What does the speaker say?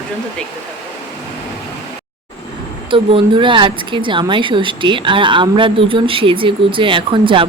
পর্যন্ত দেখতে থাকো। তো বন্ধুরা, আজকে জামাই ষষ্ঠী আর আমরা দুজন সেজে গুজে এখন যাব।